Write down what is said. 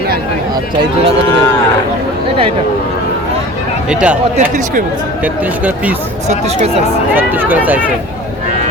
আচ্ছা, এই জোড়া কত বলছে? এটা এটা। এটা 33 করে বলছে। 33 করে পিস। 36 করে চাইছে। 36 করে চাইছে।